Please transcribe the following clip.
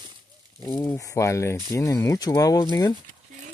Ufale, tiene mucho, ¿va vos, Miguel? Sí.